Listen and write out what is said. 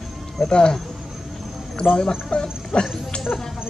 បើតាក្តោយបាក់។